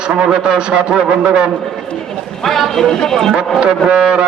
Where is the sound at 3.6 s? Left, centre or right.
Centre.